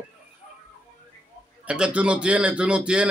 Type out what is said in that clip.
Es que tú no tienes.